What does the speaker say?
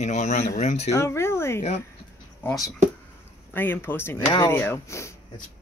You know, around the rim too. Oh, really? Yep. Awesome. I am posting this video. It's